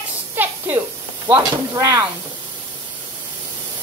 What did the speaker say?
Step 2, watch them drown.